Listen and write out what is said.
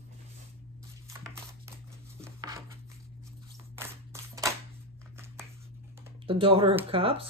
The Daughter of Cups.